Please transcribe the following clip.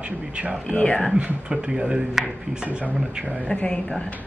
Should be chopped up and put together these little pieces. I'm going to try it. Okay, you go ahead.